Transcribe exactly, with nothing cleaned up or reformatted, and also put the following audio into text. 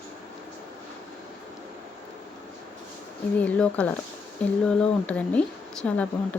ఇది yellow colour, ఎల్లోలో ఉంటుందండి, చాలా బాగుంటుంది.